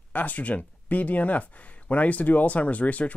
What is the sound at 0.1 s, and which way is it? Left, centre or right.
Speech, left.